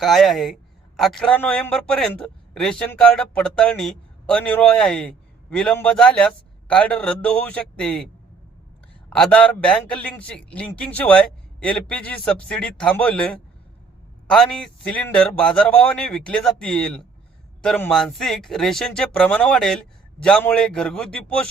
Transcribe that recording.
काय आहे? 11 नोव्हेंबरपर्यंत रेशन कार्ड पडताळणी अनिवार्य आहे. विलंब झाल्यास कार्ड रद्द होऊ शकते. आधार बँक लिंकिंगशिवाय LPG subsidy थांबवले आणि सिलेंडर बाजारभावाने विकले जातील, तर मासिक रेशनचे प्रमाण वाढेल, ज्यामुळे घरगुती पोषण.